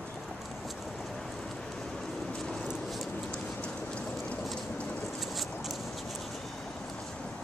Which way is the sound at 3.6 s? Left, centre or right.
Centre.